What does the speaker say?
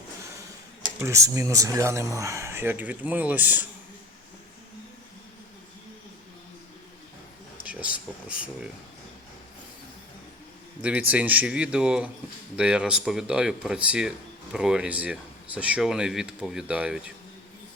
Плюс-мінус глянемо, як відмилось. Зараз сфокусую. Дивіться інші відео, де я розповідаю про ці прорізі, за що вони відповідають.